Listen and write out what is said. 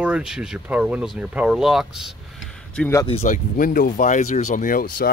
Here's your power windows and your power locks. It's even got these like window visors on the outside.